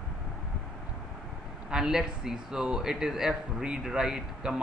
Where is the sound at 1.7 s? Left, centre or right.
Centre.